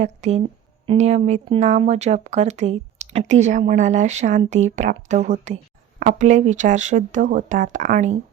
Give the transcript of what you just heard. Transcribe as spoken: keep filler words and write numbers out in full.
व्यक्ती नियमित नामजप करते तिच्या मनाला शांती प्राप्त होते. आपले विचार शुद्ध होतात आणि.